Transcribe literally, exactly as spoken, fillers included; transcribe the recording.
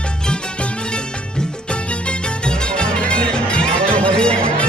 হবে।